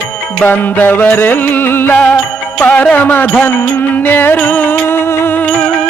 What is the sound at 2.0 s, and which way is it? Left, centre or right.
Music, left.